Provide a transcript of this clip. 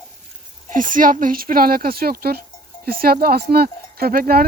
Hissiyatla hiçbir alakası yoktur. Hissiyatla aslında köpeklerde